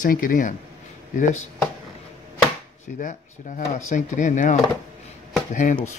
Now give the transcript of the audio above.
Sink it in. See this? See that? See that how I sinked it in? Now the handle's